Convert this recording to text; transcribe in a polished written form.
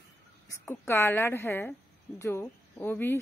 इसको कलर है जो वो भी।